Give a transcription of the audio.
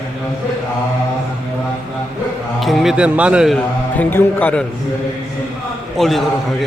경매된 마늘 평균가를 올리도록.